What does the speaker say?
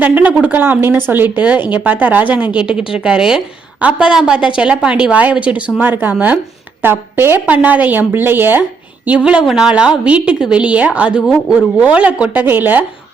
தண்டனை கொடுக்கலாம் அப்படின்னு சொல்லிட்டு இங்க பார்த்தா ராஜாங்கம் கேட்டுக்கிட்டு இருக்காரு. அப்பதான் பார்த்தா செல்லப்பாண்டி வாயை வச்சுட்டு சும்மா இருக்காம, தப்பே பண்ணாத என் பிள்ளைய இவ்வளவு நாளா வீட்டுக்கு வெளியே, அதுவும் ஒரு ஓலை கொட்டகையில